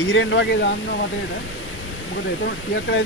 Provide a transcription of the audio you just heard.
ඉරෙන්න වගේ දාන්නවා වටේට. මොකද එතන ටිකක් වෙලා.